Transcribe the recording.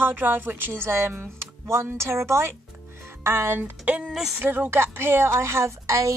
Hard drive, which is 1 terabyte, and in this little gap here I have a